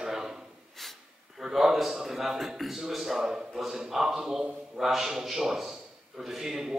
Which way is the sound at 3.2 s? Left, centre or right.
Centre.